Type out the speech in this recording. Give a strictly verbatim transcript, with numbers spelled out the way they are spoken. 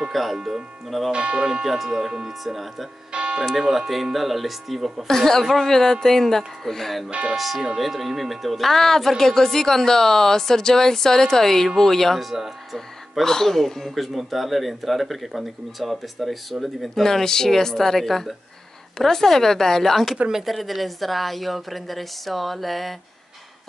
Caldo, non avevamo ancora l'impianto dell'aria condizionata, prendevo la tenda, l'allestivo qua fuori. Proprio la tenda. Con il materassino dentro, io mi mettevo dentro. Ah, perché così quando sorgeva il sole tu avevi il buio. Esatto. Poi dopo dovevo comunque smontarla e rientrare perché quando incominciava a pestare il sole diventava Non riuscivi a stare qua. Però sarebbe bello, anche per mettere delle sdraio, prendere il sole.